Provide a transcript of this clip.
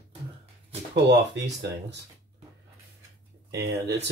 You pull off these things, and it's